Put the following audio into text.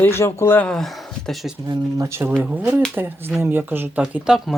Заїжджав колега, та щось ми почали говорити з ним. Я кажу, так і так, в